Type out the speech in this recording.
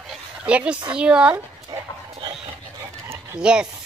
Let me see you all. Yes.